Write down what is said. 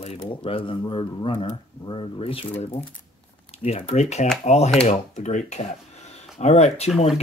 Label rather than Road Runner, Road Racer label. Yeah, Great Kat. All hail the Great Kat. All right, two more to go.